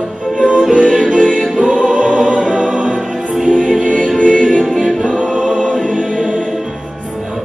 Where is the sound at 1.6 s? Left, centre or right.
Centre.